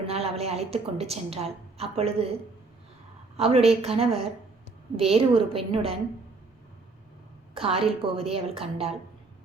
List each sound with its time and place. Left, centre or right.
0.0 s a woman's voice: right
3.3 s a woman's voice: right
7.5 s a woman's voice: right